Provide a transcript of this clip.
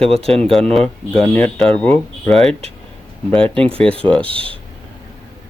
দেখতে পাচ্ছেন Garnier Turbo Brightening Face Wash.